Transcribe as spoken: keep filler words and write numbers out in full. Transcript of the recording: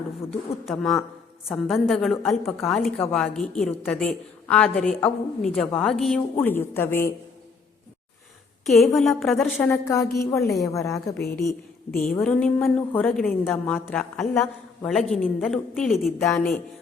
ಮಾಡುವುದು ಉತ್ತಮ. ಸಂಬಂಧಗಳು ಅಲ್ಪಕಾಲಿಕವಾಗಿ ಇರುತ್ತದೆ, ಆದರೆ ಅವು ನಿಜವಾಗಿಯೂ ಉಳಿಯುತ್ತವೆ. ಕೇವಲ ಪ್ರದರ್ಶನಕ್ಕಾಗಿ ಒಳ್ಳೆಯವರಾಗಬೇಡಿ. ದೇವರು ನಿಮ್ಮನ್ನು ಹೊರಗಿನಿಂದ ಮಾತ್ರ ಅಲ್ಲ, ಒಳಗಿನಿಂದಲೂ ತಿಳಿದಿದ್ದಾನೆ.